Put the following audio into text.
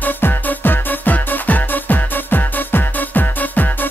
(no speech)